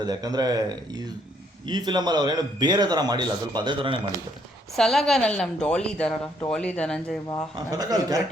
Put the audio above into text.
ಯಾಕಂದರೆ ಈ ಫಿಲಮಲ್ಲಿ ಅವ್ರೇನು ಬೇರೆ ಥರ ಮಾಡಿಲ್ಲ, ಸ್ವಲ್ಪ ಅದೇ ಥರನೇ ಮಾಡಿದ್ದಾರೆ. ಸಲಗನಲ್ಲಿ ನಮ್ಮ ಡಾಲಿ ಇದಾರಲ್ಲ, ಡಾಲಿ ಧನಂಜಯ್, ವಾ. ಸಲಗಲ್.